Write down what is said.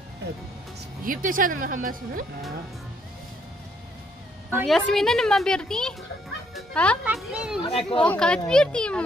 Yeb tashladimi hammasini? Yasmina, nima berding? Ha? Ovqat berdingmi?